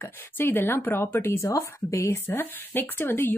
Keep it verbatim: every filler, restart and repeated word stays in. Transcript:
So இதெல்லாம் properties of base. Next வந்து.